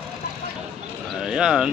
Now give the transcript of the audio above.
Ayan.